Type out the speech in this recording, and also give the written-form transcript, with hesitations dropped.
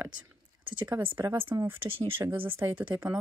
Co ciekawe, sprawa z tomu wcześniejszego zostaje tutaj ponownie.